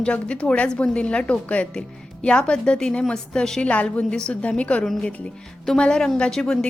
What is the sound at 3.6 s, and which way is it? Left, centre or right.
A woman's voice, left.